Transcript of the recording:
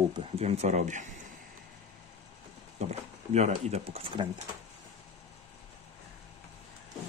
Wiem, co robię. Dobra, biorę, idę po wkrętę.